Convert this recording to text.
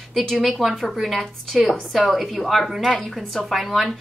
They do make one for brunettes too, so if you are brunette, you can still find one.